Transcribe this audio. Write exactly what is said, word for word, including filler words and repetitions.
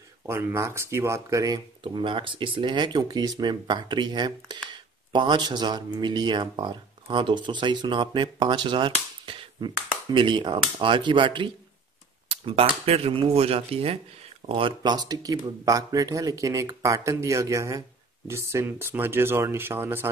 और मैक्स की बात करें तो मैक्स इसलिए है क्योंकि इसमें बैटरी है पाँच हज़ार milli amp hour. हाँ दोस्तों, सही सुना आपने, पाँच हज़ार milli amp hour की battery. Back plate remove हो जाती है और प्लास्टिक की बैक प्लेट है, लेकिन एक पैटर्न दिया गया है जिससे स्मजेस और निशान आसानी।